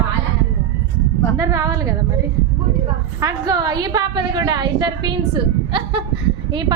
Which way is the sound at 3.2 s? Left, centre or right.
Centre.